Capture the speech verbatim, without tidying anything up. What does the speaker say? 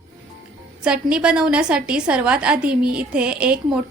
चटणी बनवण्यासाठी सर्वात आधी मी इथे एक मोठा